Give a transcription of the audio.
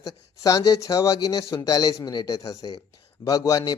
સાંજે 6:47 થશે. ભગવાનની.